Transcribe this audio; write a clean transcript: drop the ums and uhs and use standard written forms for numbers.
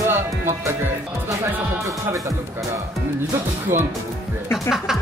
は全く。一番最初北極食べた時からもう二度と食わんと思って。